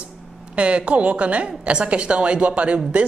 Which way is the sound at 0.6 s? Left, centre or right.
Right.